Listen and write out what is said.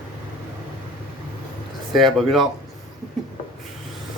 แซ่บบ่พี่น้อง